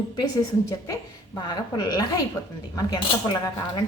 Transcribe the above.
ఉప్పేసేసి ఉంచేస్తే బాగా పుల్లగా అయిపోతుంది. మనకి ఎంత పుల్లగా కావాలంటే.